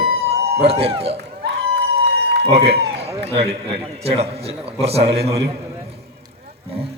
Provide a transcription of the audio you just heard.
ഇവിടെ തീർക്കുക. Okay, ready ready. ചേട്ടാ, കുറച്ച് അകലേന്ന് വരും.